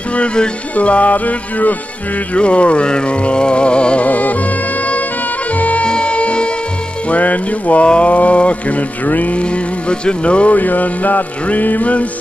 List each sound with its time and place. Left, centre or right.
0.1 s music: left
0.7 s a sound: left
2.3 s music: left
4.0 s music: left
5.9 s music: left
7.1 s a sound: left
9.4 s music: left
10.5 s music: left